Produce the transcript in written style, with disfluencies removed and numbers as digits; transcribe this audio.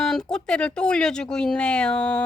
꽃대를 또 올려주고 있네요.